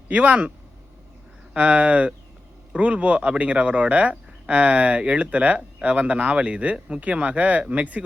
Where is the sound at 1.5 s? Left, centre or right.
Right.